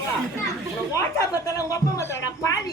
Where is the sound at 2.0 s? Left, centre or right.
Left.